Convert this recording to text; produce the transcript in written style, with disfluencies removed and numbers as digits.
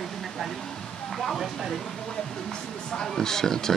This shit take.